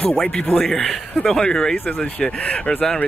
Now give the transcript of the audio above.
The white people here don't want to be racist and shit or sound.